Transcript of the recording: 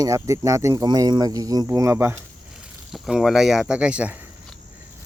Update natin kung may magiging bunga ba. Mukhang wala yata guys ah.